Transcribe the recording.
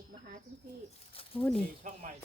มาหาถึงที่ โอ้นี่ ช่องใหม่